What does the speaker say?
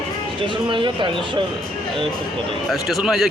Station manager Tarakeswar পক্ষ থেকে। Station manager.